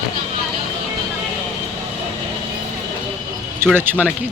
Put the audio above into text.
చూడొచ్చు మనకి.